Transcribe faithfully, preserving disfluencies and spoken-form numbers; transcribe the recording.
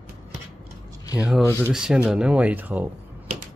然后这个线的另外一头。